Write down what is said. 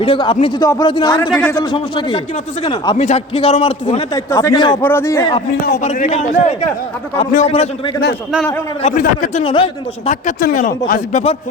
Video আপনি যদি অপরাধী না হন তো ভিডিও করলে সমস্যা কি? ঝাঁকি মারতেছে কেন? আপনি ঝাঁকি কারো মারতেছেন? ওনার দায়িত্ব আছে আপনি এখানে। অপরাধী, আপনি না অপরাধী না হলে আপনি অপরাধ না না না, আপনি ধাক্কাচ্ছেন কেন? এই, ধাক্কাচ্ছেন কেন? আজীব ব্যাপার।